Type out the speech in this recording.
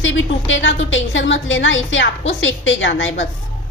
से भी टूटेगा तो टेंशन मत लेना, इसे आपको सेकते जाना है बस।